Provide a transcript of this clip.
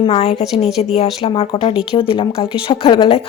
মায়ের কাছে নিচে দিয়ে আসলাম, আর কটা রেখেও দিলাম, কালকে সকালবেলায়।